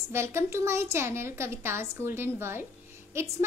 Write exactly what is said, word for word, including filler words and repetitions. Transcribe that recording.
Welcome to my channel Kavita's Golden World. It's my